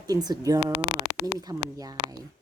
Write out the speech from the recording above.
กินสุดยอด ไม่มีคำบรรยาย